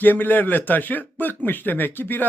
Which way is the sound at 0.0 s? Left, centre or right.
Left.